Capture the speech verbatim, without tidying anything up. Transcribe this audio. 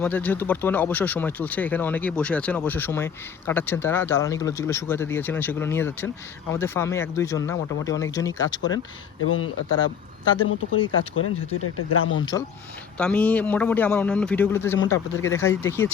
আমাদের যেহেতু বর্তমানে অবসর সময় চলছে, এখানে অনেকেই বসে আছেন, অবসর সময় কাটাচ্ছেন তারা। জ্বালানিগুলো যেগুলো শুকাতে দিয়েছিলেন সেগুলো নিয়ে যাচ্ছেন। আমাদের ফার্মে এক দুইজন না, মোটামুটি অনেকজনই কাজ করেন এবং তারা তাদের মতো করেই কাজ করেন, যেহেতু এটা একটা গ্রাম অঞ্চল। তো আমি মোটামুটি আমার অন্যান্য ভিডিওগুলোতে যেমনটা আপনাদেরকে দেখাই দেখিয়েছি।